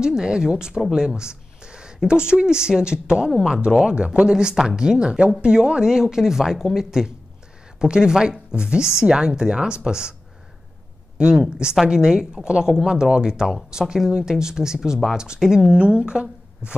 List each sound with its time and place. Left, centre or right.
0.0 s speech: centre
11.1 s a woman's voice: centre